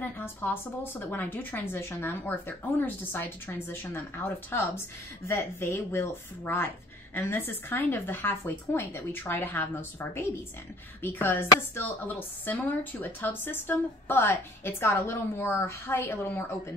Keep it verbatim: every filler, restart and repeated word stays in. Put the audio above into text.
As possible so that when I do transition them, or if their owners decide to transition them out of tubs, that they will thrive. And this is kind of the halfway point that we try to have most of our babies in, because this is still a little similar to a tub system, but it's got a little more height, a little more open.